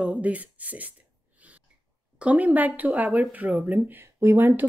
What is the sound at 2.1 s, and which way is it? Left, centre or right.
Speech, centre.